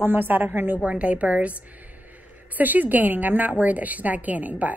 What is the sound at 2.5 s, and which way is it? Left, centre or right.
A woman's voice, right.